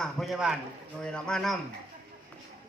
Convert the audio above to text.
ผู้ใหญ่บ้านหน่วยเรามานำ